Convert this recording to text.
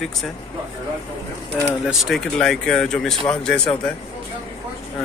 है। Let's take it like जो मिसवाक जैसा होता है।